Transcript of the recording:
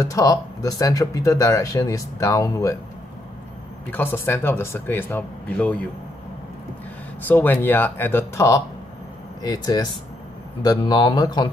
The top, the centripetal direction is downward because the center of the circle is now below you. So when you are at the top, it is the normal.